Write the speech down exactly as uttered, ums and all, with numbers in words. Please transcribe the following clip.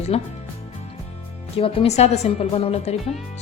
किंवा तुम्ही साधं सिंपल बनवलं तरी पण.